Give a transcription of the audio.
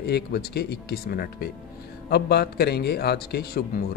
1:21 पे। अब बात करेंगे आज के शुभ मुहूर्त।